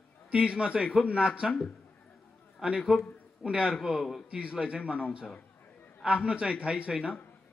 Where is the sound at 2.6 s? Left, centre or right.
Centre.